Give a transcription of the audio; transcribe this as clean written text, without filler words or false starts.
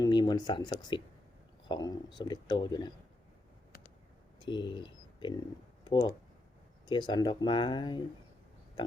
มีมวลสารศักดิ์สิทธิ์ของสมเด็จโตอยู่นะ ที่เป็นพวก เกสรดอกไม้